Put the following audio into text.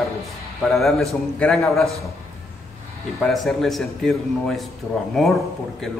Para darles un gran abrazo y para hacerles sentir nuestro amor, porque lo